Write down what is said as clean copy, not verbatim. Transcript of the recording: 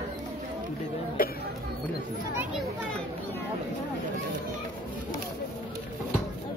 बढ़िया चीज़।